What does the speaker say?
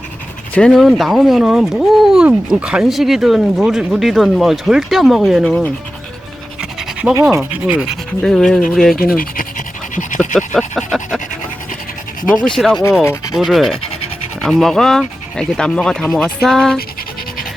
쟤는 나오면은 뭐 간식이든 물이든 뭐 절대 안 먹어. 얘는 먹어 물. 근데 왜 우리 애기는 먹으시라고 물을 안 먹어? 애기도 안 먹어? 다 먹었어?